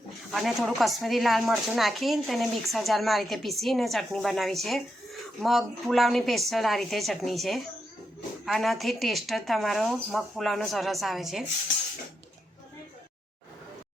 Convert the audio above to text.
અને થોડું કશ્મીરી લાલ મરચું નાખીને તેને મિક્સર જારમાં આ રીતે પીસીને ચટણી બનાવી છે. મગ પુલાવની સ્પેશિયલ આ રીતે ચટણી છે. આનાથી ટેસ્ટ જ તમારો મગ પુલાવનો સરસ આવે છે.